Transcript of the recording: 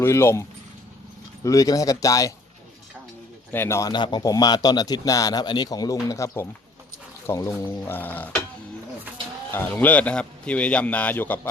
ลุยลม ลุยกันให้กระจาย แน่นอนนะครับ ของผมมาต้นอาทิตย์หน้านะครับ อันนี้ของลุงนะครับ ผม ของลุง ลุงเลิศนะครับ ที่วิยำนาอยู่กับ